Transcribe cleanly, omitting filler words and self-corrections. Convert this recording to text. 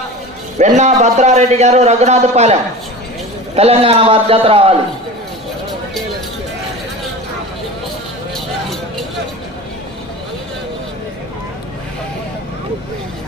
వెన్నా భద్రారెడ్డి గారు, రఘునాథపాలెం, తెలంగాణ వారి జత రావాలి.